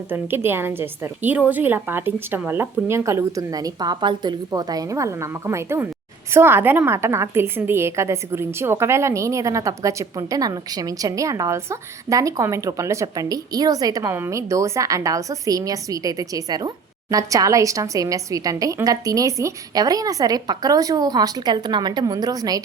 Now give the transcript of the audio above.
భగవంతునికి ధ్యానం చేస్తారు. ఈ రోజు ఇలా పాటించడం వల్ల పుణ్యం కలుగుతుందని, పాపాలు తొలగిపోతాయని వాళ్ళ నమ్మకం అయితే ఉంది. సో అదనమాట నాకు తెలిసింది ఏకాదశి గురించి. ఒకవేళ నేను ఏదైనా తప్పుగా చెప్పుంటే నన్ను క్షమించండి, అండ్ ఆల్సో దాన్ని కామెంట్ రూపంలో చెప్పండి. ఈ రోజు అయితే మా mummy dosa and also semiya sweet అయితే చేశారు. నాకు చాలా ఇష్టం సేమియా స్వీట్ అంటే. ఇంకా తినేసి ఎవరైనా సరే పక్క రోజు హాస్టల్కి వెళ్తున్నామంటే ముందు రోజు నైట్.